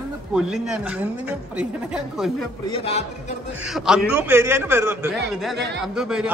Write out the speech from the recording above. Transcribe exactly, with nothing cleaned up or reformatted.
കൊല്ലും ഞാൻ നിന്ന് ഞാൻ പ്രിയനെ ഞാൻ കൊല്ലും. പ്രിയ രാത്രി കിടന്ന് അന്തും മേരിയാനും വരുന്നുണ്ട്. ദേ, ദേ, ദേ, അന്തു പേര്.